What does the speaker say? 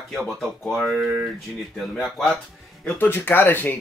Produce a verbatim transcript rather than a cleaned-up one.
Aqui, ó, botar o core de Nintendo sessenta e quatro. Eu tô de cara, gente.